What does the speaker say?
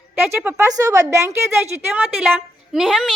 त्याच्या पप्पासोबत बँकेत जायची, तेव्हा तिला नेहमी.